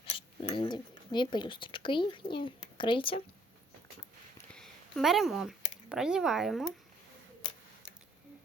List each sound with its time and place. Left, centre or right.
0.0 s speech: centre
4.4 s a sound: centre
5.9 s speech: centre